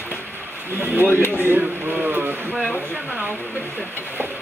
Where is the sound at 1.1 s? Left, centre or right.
Left.